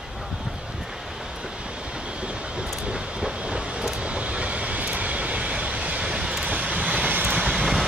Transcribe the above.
(no speech)